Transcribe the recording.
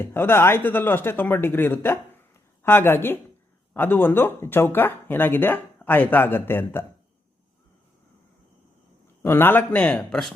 ಹೌದಾ? ಆಯತದಲ್ಲೂ ಅಷ್ಟೇ 90 ಡಿಗ್ರಿ ಇರುತ್ತೆ. ಹಾಗಾಗಿ ಅದು ಒಂದು ಚೌಕ ಏನಾಗಿದೆ? ಆಯತ ಆಗತ್ತೆ ಅಂತ. ನಾಲ್ಕನೇ ಪ್ರಶ್ನೆ.